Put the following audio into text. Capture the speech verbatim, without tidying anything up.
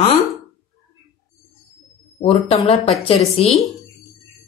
ஒரு டம்ளர் பச்சரிசி.